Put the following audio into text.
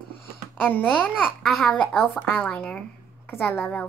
And then I have an e.l.f. eyeliner because I love e.l.f.